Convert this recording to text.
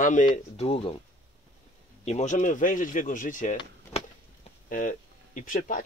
Mamy długą. I możemy wejrzeć w jego życie i przypatrzyć.